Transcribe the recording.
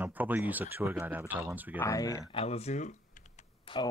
I'll probably use a tour guide avatar once we get in there. Alizu. Oh,